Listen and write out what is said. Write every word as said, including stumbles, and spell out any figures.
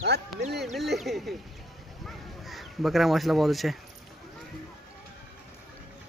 बकरा माशाल्लाह बहुत अच्छे।